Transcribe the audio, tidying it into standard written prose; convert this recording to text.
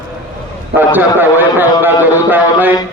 అత్యంత వైభవంగా జరుగుతా ఉన్నాయి.